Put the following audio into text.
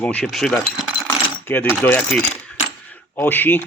Mogą się przydać kiedyś do jakiejś osi.